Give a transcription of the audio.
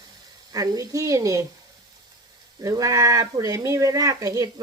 อันวิธีนี่ หรือว่าผู้ใดมีเวลาก็เฮ็ด